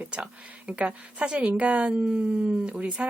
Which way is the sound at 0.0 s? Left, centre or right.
Centre.